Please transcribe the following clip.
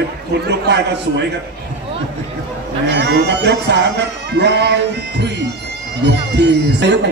คนยกป้ายก็สวยครับ ดูครับยก3ครับ round 3 ยกที่ ยก